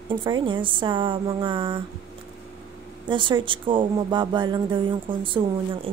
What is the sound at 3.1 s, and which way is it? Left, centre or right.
Speech, centre.